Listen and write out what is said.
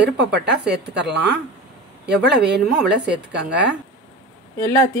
விருப்பப்பட்டால் சேர்த்துக்கலாம். எவ்வளோ வேணுமோ அவ்வளோ சேர்த்துக்கோங்க. எல்லாத்தையும்.